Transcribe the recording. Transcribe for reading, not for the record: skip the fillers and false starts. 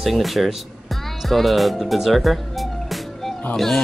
Signatures. It's called the Berserker. Oh man.